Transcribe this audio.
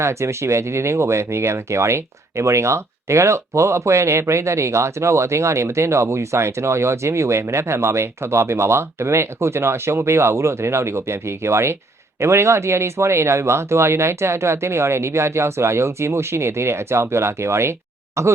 ခြင်းမရှိဘဲဒီသတင်းကိုပဲမေးမြန်းခဲ့ပါတယ်။အမိုရင်ကတကယ်လို့ဘိုးအဖွဲ့နဲ့ပရိသတ်တွေကကျွန်တော်ကိုအသင်းကနေမသင့်တော်ဘူးယူဆရင်ကျွန်တော်လျော်ကြေးမယူဘဲမနက်ဖြန်မှာပဲထွက်သွားပေးမှာပါ။ဒါပေမဲ့အခုကျွန်တော်အရှုံးမပေးပါဘူးလို့သတင်းထောက်တွေကိုပြန်ဖြေခဲ့ပါတယ်။အမိုရင်က TNT Sport နဲ့အင်တာဗျူးမှာသူဟာ United အတွက်သင့်လျော်တဲ့နည်းပြတယောက်ဆိုတာယုံကြည်မှုရှိနေသေးတဲ့အကြောင်းပြောလာခဲ့ပါတယ်။ အခု